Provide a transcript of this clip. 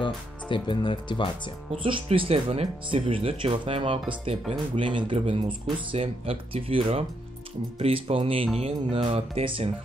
степен на активация. От същото изследване се вижда, че в най-малка степен големият гръбен мускул се активира при изпълнение на тесен